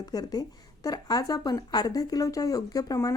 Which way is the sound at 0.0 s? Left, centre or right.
Left.